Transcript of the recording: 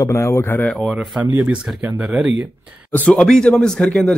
बनाया हुआ घर है और फैमिली अभी इस घर के अंदर रह रही है। सो अभी जब हम इस घर के अंदर